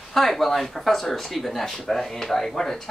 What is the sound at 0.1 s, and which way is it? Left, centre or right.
Speech, centre.